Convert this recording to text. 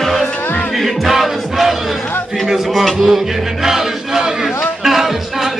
We need dollars, dollars. Females in my hood giving knowledge, knowledge, knowledge, knowledge.